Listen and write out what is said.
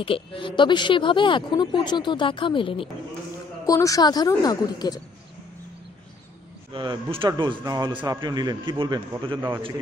থেকে। তবে সেভাবে এখনো পর্যন্ত দেখা মেলেনি কোনো সাধারণ নাগরিকের। বুস্টার ডোজ নেওয়া হলো স্যার, আপনিও নিলেন, কি বলবেন, কতজন দেওয়া হচ্ছে?